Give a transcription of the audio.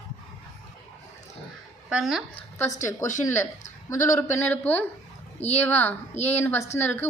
பாருங்கள், ஃபஸ்ட்டு கொஷினில் முதல் உறுப்பு என்ன எடுப்போம்? ஏவா? ஏஎன் ஃபஸ்ட்டுன்னு இருக்குது.